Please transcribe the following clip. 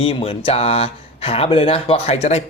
เหมือนจะ หาไปเลยนะว่าใครจะได้